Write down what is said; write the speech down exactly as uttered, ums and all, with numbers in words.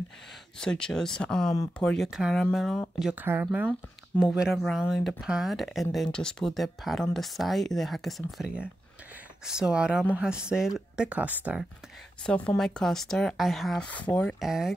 So just um, pour your caramel, your caramel, move it around in the pot, and then just put the pot on the side y deja que se enfríe. So ahora vamos a hacer the custard. So for my custard, I have four eggs.